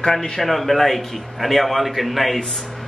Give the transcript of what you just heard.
Conditioner, I like it. And they have one little nice